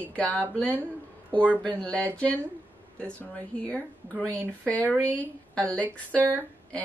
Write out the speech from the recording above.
Goblin, Urban Legend, this one right here, Green Fairy, Elixir,